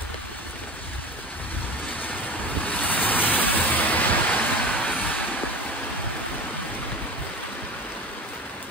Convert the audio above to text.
(no speech)